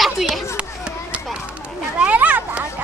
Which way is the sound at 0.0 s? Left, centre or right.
Centre.